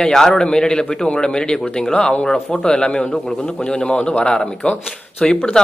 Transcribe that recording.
யாரோட மெயில் ஐடியில் போயிட்டு உங்களோட மெயில் ஐடியை கொடுத்தீங்களோ அவங்களோட ஃபோட்டோ எல்லாமே வந்து உங்களுக்கு வந்து கொஞ்சம் கொஞ்சமாக வந்து வர ஆரம்பிக்கும். ஸோ இப்படி தான்.